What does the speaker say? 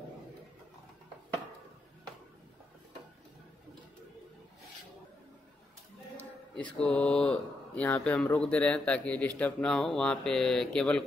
इसको यहाँ पे हम रोक दे रहे हैं ताकि डिस्टर्ब ना हो। वहाँ पे केबल।